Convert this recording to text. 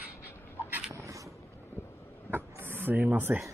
すいません。